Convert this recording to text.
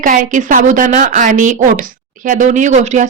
काय की साबुदाणा आणि ओट्स ह्या दोन्ही गोष्टी.